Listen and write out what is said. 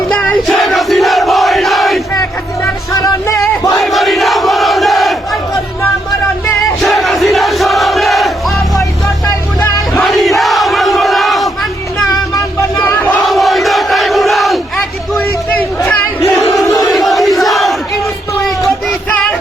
নাই। শেখ হাসিনার ভয় নাই। শেখ হাসিনার স্মরণে। ভয় করি না মরণে। ভয় করি না মরণে। শেখ হাসিনার স্মরণে। অবৈধ ট্রাইব্যুনাল। মানি না, মানব না। মানি না, মানব না। অবৈধ ট্রাইব্যুনাল। 1, 2, 3, 4। ইউনূস তুই গদি ছাড়। ইউনূস তুই গদি ছাড়।